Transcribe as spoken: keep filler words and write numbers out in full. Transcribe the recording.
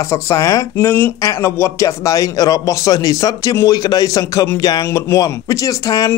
សិក្សានិងអនុវត្តជាក់ស្ដែងរបស់សិស្សនិស្សិតជាមួយក្តីសង្ឃឹមយ៉ាងមុតមាំ។ វិទ្យាស្ថាន។